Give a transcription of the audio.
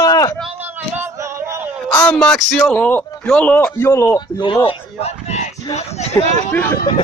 A Max YOLO, YOLO, YOLO, YOLO.